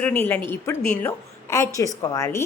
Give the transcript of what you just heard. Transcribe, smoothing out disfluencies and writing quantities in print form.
నీళ్ళని ఇప్పుడు దీనిలో యాడ్ చేసుకోవాలి.